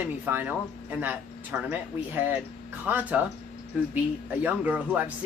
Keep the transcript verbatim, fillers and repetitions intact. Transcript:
Semifinal in that tournament, we had Konta, who beat a young girl who I've seen.